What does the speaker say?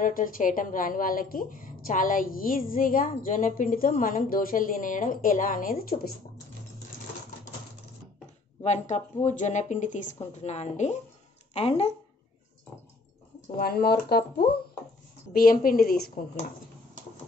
రొట్టెలు చేయటం రాని వాళ్ళకి చాలా ఈజీగా జొన్నపిండితో మనం దోశలు తినేయడం ఎలా అనేది చూపిస్తాం. 1 కప్పు జొన్నపిండి తీసుకుంటున్నా అండి. And 1 more cup బియ్యం పిండి తీసుకుంటున్నా.